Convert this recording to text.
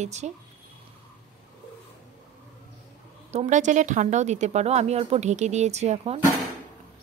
তোমরা চাইলে ঠান্ডাও দিতে পারো, আমি অল্প ঢেকে দিয়েছি এখন।